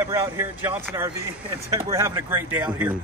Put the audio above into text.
We're out here at Johnson RV, and we're having a great day out here.